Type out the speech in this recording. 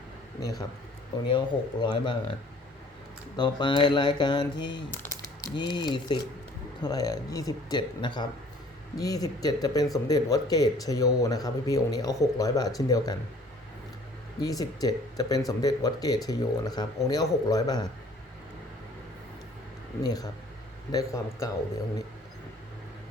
นี่ครับตรงนี้เอา600 บาท ต่อไปรายการที่20เท่าไหร่อ่ะ27นะครับ27จะเป็นสมเด็จวัดเกตชโยนะครับพี่ๆองค์นี้เอา600 บาทเช่นเดียวกัน27จะเป็นสมเด็จวัดเกตชโยนะครับ องค์นี้เอา600 บาท นี่ครับ ได้ความเก่าเลยองค์นี้